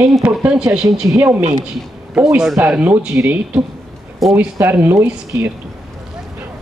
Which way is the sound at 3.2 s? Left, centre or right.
Right.